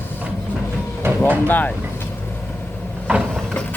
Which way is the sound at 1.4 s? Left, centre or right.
Left.